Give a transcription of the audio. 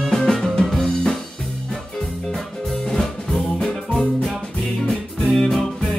Come una bocca.